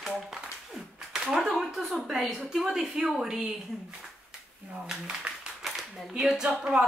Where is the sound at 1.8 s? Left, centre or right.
Centre.